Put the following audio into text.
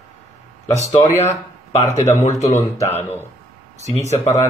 La storia parte da molto lontano. Si inizia a parlare